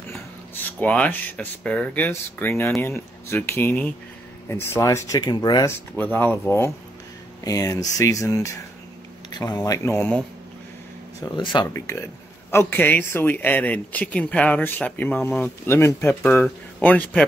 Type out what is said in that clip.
Squash, asparagus, green onion, zucchini, and sliced chicken breast with olive oil and seasoned kind of like normal. So this ought to be good. Okay, so we added chicken powder, slap your mama, lemon pepper, orange pepper.